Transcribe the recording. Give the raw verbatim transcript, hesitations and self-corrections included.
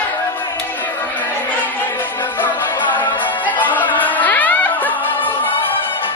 Ah!